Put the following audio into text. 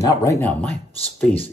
Not right now. My face